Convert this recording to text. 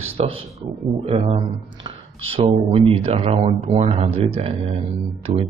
Stuff. So we need around 120.